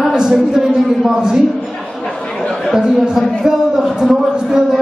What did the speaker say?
Dames heeft iedereen denk ik wel gezien. Dat hij een geweldig toernooi gespeeld heeft.